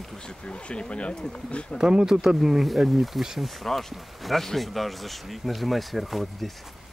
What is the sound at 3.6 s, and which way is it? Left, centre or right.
Speech, centre.